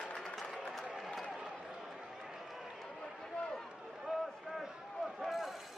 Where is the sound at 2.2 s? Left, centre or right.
Centre.